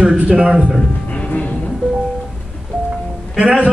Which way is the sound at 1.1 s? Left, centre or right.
Left.